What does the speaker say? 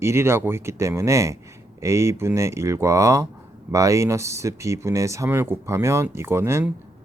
1이라고 했기 때문에 a분의 1과 마이너스 b분의 3을 곱하면 이거는